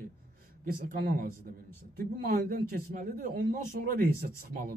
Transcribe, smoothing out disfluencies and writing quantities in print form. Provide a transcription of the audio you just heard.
Qan analizi də vermirsən. Tibbi müayinədən keçməlidir, ondan sonra reysə çıxmalıdır.